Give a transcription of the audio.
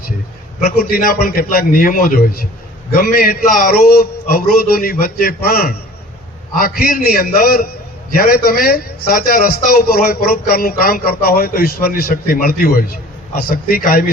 છે. પ્રકૃતિના પણ કેટલાક નિયમો જ હોય છે. ગમે એટલા અવરોધોની વચ્ચે પણ આખીરની અંદર જ્યારે તમે સાચા રસ્તા ઉપર હોય, પરોપકારનું કામ કરતા હોય, તો ઈશ્વરની શક્તિ મળતી હોય છે. આ શક્તિ કાયમી.